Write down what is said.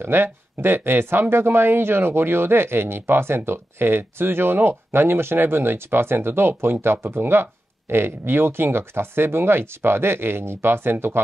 よね。で、300万円以上のご利用で2%、通常の何もしない分の1%とポイントアップ分が、利用金額達成分が1%で、2% 還